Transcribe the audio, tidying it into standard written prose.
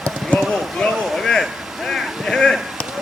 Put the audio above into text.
Bravo, bravo, evet. Evet.